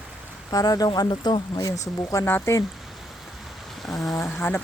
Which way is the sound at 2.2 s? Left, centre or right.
Left.